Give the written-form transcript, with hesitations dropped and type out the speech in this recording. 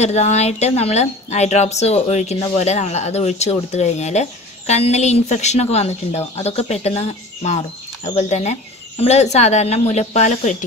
ചെറുതായിട്ട് നമ്മൾ eye drops ഒഴിക്കുന്ന പോലെ നമ്മൾ അത് ഒഴിച്ച് കൊടുത്തു കഴിഞ്ഞാൽ കണ്ണിൽ ഇൻഫെക്ഷനൊക്കെ വന്നിട്ടുണ്ടാവും, അതൊക്കെ പെട്ടെന്ന് മാറും. അതുപോലെ തന്നെ നമ്മൾ സാധാരണ മുലപ്പാലൊക്കെ.